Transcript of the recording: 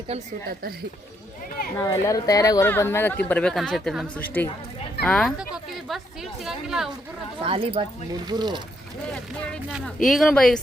Suit ಆತಾರಿ. ನಾವೆಲ್ಲರೂ ತಯಾರಾಗಿ ಹೊರಗೆ ಬಂದ್ಮ್ಯಾಗ ಅಕ್ಕಿ ಬರ್ಬೇಕು ಅನ್ಸೈತ್ರಿ ನಮ್ಮ ಸೃಷ್ಟಿಗೆ. ಸಾಲಿ ಬಟ್ ಹುಡುಗರು. ಈಗನು ಬೈ.